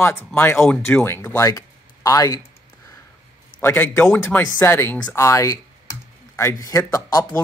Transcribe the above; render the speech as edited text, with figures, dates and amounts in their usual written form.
my own doing. Like I go into my settings, I hit the upload